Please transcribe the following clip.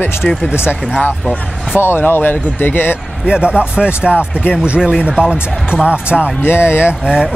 Bit stupid the second half, but I thought all in all we had a good dig at it. Yeah, that first half, the game was really in the balance come half time. Yeah.